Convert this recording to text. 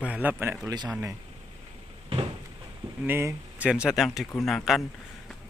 Balap enek tulisannya. Ini genset yang digunakan.